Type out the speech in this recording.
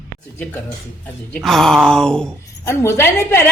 જે કરે છે આ જોજે. આવ. અને મોજા નહીં પહેર્યા.